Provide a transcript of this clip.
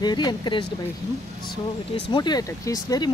Very encouraged by him. So it is motivated. He is very.